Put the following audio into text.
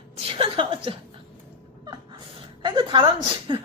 튀어나오잖아. 아이고, 다람쥐.